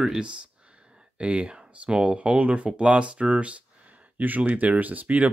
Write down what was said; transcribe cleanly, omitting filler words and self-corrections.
Here is a small holder for blasters. Usually there is a speeder.